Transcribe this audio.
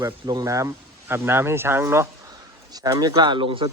แบบลงน้ำอาบน้ำให้ช้างเนาะ ช้างไม่กล้าลงสัก